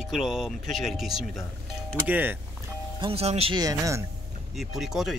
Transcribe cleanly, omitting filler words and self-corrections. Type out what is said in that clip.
미끄럼 표시가 이렇게 있습니다. 이게 평상시에는 이 불이 꺼져.